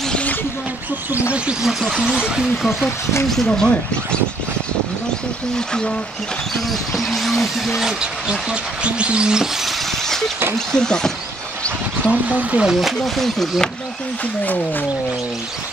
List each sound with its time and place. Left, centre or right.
0.1 s a sound: left
1.6 s speech: centre
3.4 s speech: centre
6.5 s speech: centre
7.8 s speech: centre
12.1 s speech: right
12.6 s speech: centre
14.4 s speech: left